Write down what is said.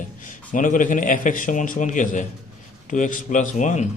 মনে করো এখানে এফ এক্স সমান সমান কী আছে? Two x plus one.